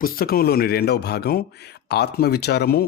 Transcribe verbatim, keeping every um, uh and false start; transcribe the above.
పుస్తకంలోని రెండవ భాగం ఆత్మవిచారము.